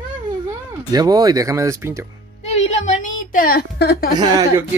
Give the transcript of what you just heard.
Ya voy, déjame despinto. Te vi la manita. Yo quiero.